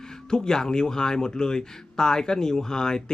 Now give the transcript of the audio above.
ทุกอย่าง new high หมดเลย ตายก็ new high.